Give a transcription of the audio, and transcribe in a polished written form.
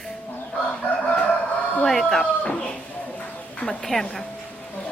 กล้วยกับ หมักแข้งค่ะ